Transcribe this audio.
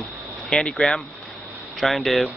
Handigram, trying to